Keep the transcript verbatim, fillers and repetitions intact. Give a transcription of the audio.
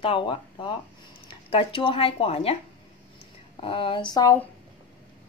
Tàu á, đó. Cà chua hai quả nhé. À, rau.